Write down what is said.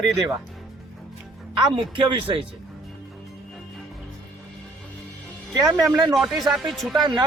કરી દેવા, આ મુખ્ય વિષય છે. કેમ એમને નોટિસ આપી છૂટા ન?